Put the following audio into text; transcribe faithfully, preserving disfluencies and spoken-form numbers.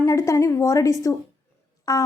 అన్నాడు తనని ఓరడిస్తూ. ఆ.